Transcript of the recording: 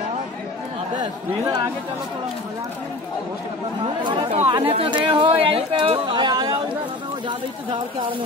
इधर आगे चलो थोड़ा मजाक नहीं। तो आने तो दे हो यहीं पे हो। ज्यादा ही तो झाड़ के।